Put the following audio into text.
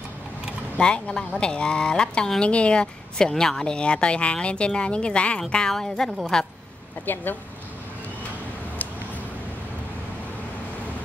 Đấy, các bạn có thể lắp trong những cái xưởng nhỏ để tời hàng lên trên những cái giá hàng cao, rất là phù hợp và tiện dụng.